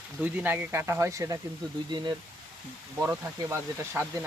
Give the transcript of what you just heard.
2 দিন আগে কাটা হয় সেটা কিন্তু 2 দিনের বড় থাকে, বা যেটা 7 দিন।